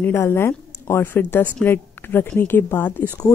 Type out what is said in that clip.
डालना है और फिर 10 मिनट रखने के बाद इसको।